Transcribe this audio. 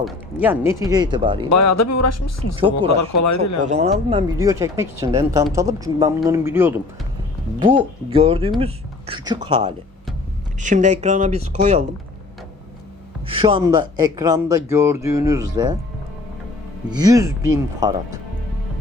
Aldık. Yani netice itibariyle. Bayağı da bir uğraşmışsınız. Çok tabii, o kadar kolay değil yani. çok, O zaman aldım ben video çekmek için dedim tanıtalım çünkü ben bunların biliyordum. Bu gördüğümüz küçük hali. Şimdi ekrana biz koyalım. Şu anda ekranda gördüğünüzde 100.000 farad.